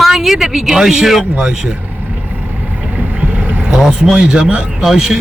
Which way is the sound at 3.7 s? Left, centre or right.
Centre.